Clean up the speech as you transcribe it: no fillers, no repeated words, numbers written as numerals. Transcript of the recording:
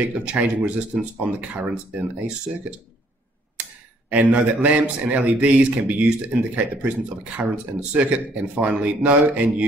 Of changing resistance on the currents in a circuit. And know that lamps and LEDs can be used to indicate the presence of a current in the circuit. And finally, know and